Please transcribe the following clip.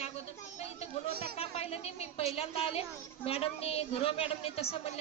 अगोदर फक्त इथं गुणवत्ता का पाहिलं नाही, मी पहिल्यांदा आले. मॅडमनी, गुरु मॅडमनी तसं म्हणलं.